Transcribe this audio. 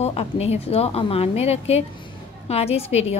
अपने हिफ्ज़ व अमान में रखे। आज इस वीडियो।